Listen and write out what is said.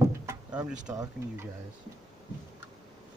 I'm just talking to you guys.